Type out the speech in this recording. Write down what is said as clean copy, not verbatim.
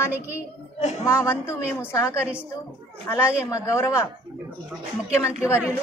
మా వంతు మేము సహకరిస్తూ, అలాగే మా గౌరవ ముఖ్యమంత్రి వర్యులు.